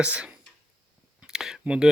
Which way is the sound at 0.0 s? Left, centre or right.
Right.